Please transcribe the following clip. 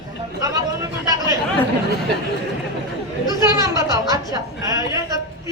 जमा करून विकून टाकले. दूसरा नाम बताओ. अच्छा. यांचं.